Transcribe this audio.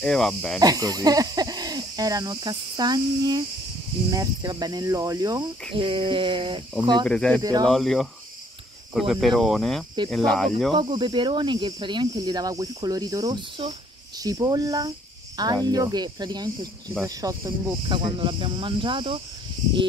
E va bene così. Erano castagne immerse, vabbè, nell'olio e onnipresente l'olio col peperone e l'aglio. Poco peperone che praticamente gli dava quel colorito rosso, cipolla, aglio che praticamente ci si è sciolto in bocca quando l'abbiamo mangiato.